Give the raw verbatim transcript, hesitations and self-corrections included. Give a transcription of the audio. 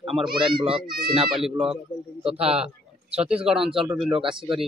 ଆମର Boden block, Sinapali block ତଥା ଛତିଶଗଡ଼ ଅଞ୍ଚଳରୁ ବି ଲୋକ ଆସିକରି।